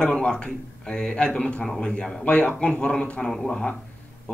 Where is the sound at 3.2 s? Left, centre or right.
Centre.